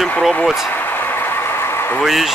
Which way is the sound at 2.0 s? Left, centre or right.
Centre.